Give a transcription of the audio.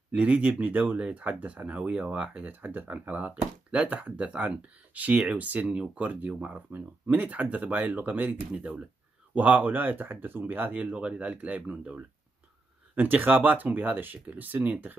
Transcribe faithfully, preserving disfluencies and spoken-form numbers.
اللي يريد يبني دولة يتحدث عن هوية واحدة، يتحدث عن عراقي، لا يتحدث عن شيعي وسني وكردي وما أعرف منه. من يتحدث بهاي اللغة ما يريد يبني دولة، وهؤلاء يتحدثون بهذه اللغة لذلك لا يبنون دولة. انتخاباتهم بهذا الشكل، السني ينتخب.